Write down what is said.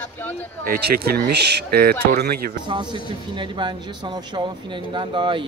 Çekilmiş torunu gibi. Sunset'in finali bence Son of Saul'un finalinden daha iyi.